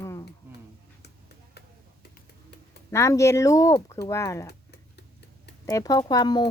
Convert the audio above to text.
น้ำเย็นลูบคือว่าล่ะ แต่เพราะความโม